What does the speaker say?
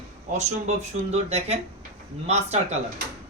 অসম্ভব সুন্দর। দেখেন মাস্টার কালার।